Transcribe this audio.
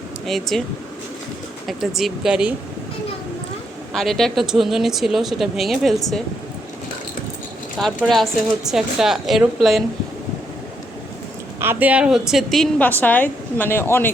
এই যে একটা জিপ গাড়ি, আর এটা একটা ঝুনঝুনি ছিল, সেটা ভেঙে ফেলছে। তারপরে আছে হচ্ছে একটা এরোপ্লেন। আদেয়ার হচ্ছে তিন বাসায় মানে অনেক।